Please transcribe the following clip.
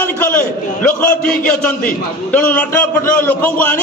କଲେ ଲୋକ ଠିକ ଅଛନ୍ତି। ତେଣୁ ନଟର ପଟର ଲୋକଙ୍କୁ ଆଣି।